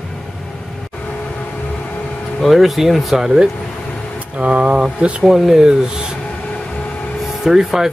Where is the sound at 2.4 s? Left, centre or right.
Centre.